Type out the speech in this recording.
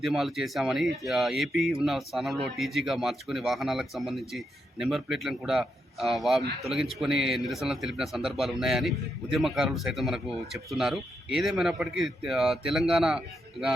ఉద్యమాలు చేశామని, ఏపీ ఉన్న స్థానంలో టీజీగా మార్చుకొని వాహనాలకు సంబంధించి నెంబర్ ప్లేట్లను కూడా తొలగించుకొని నిరసనలు తెలిపిన సందర్భాలు ఉన్నాయని ఉద్యమకారులు సైతం మనకు చెప్తున్నారు. ఏదేమైనప్పటికీ తెలంగాణ.